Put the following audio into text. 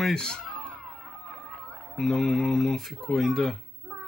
Mas não ficou ainda.